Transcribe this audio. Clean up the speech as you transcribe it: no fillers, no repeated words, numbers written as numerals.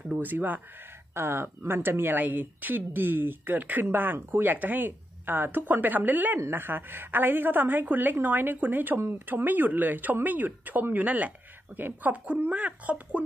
ดูซิว่า มันจะมีอะไรที่ดีเกิดขึ้นบ้างครูอยากจะให้ ทุกคนไปทำเล่นๆนะคะ อะไรที่เขาทำให้คุณเล็กน้อยเนี่ยคุณให้ชมชมไม่หยุดเลย ชมไม่หยุดชมอยู่นั่นแหละโอเคขอบคุณมากขอบคุณ